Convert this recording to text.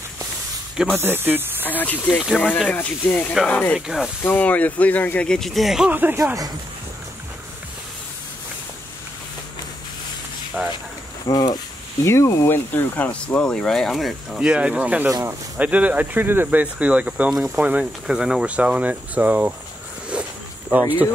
Get my dick, dude. I got your dick, man. Get my dick. I got your dick. I got it. Oh, Thank God. Don't worry, the fleas aren't going to get your dick. Oh, thank God. All right. Well, you went through kind of slowly, right? I'm going to. Oh, see, we're almost out. Yeah, I just kind of. I did it. I treated it basically like a filming appointment because I know we're selling it. So. Oh, I'm still Are you?